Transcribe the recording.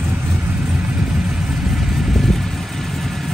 (no speech)